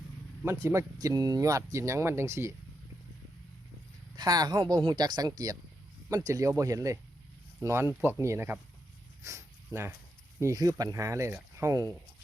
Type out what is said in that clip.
มันสิมากินยอดกินหยังมันจังซี่ ถ้าเฮาบ่ฮู้จักสังเกต มันจะเหลียวบ่เห็นเลยหนอนพวกนี้นะครับ นะนี่คือปัญหาเลยล่ะเฮา